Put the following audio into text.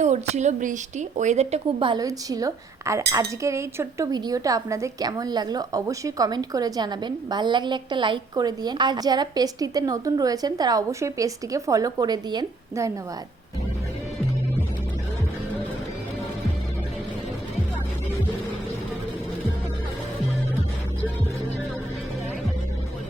হচ্ছিল বৃষ্টি, ওয়েদারটা খুব ভালোই ছিল। আর আজকের এই ছোট্ট ভিডিওটা আপনাদের কেমন লাগলো অবশ্যই কমেন্ট করে জানাবেন। ভালো লাগলে একটা লাইক করে দিয়েন। আর যারা পেজটিতে নতুন রয়েছেন তারা অবশ্যই পেজটিকে ফলো করে দিয়েন। ধন্যবাদ।